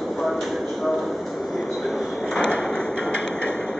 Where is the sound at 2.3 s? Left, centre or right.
Centre.